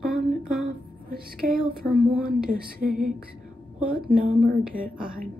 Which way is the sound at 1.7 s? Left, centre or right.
Right.